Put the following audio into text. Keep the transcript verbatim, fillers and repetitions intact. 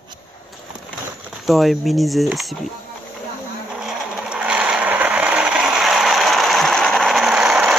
Toy mini J C B.